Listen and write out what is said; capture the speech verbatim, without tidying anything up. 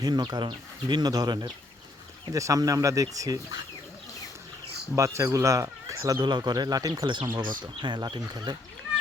ভিন্ন কারণ, ভিন্ন ধরনের। এই যে সামনে আমরা দেখছি বাচ্চাগুলা খেলাধুলা করে, লাটিম খেলে সম্ভবত, হ্যাঁ লাটিম খেলে।